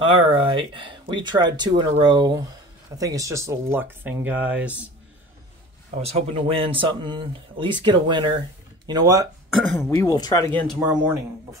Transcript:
All right, we tried two in a row. I think it's just a luck thing, guys. I was hoping to win something, at least get a winner. You know what? We will try it again tomorrow morning.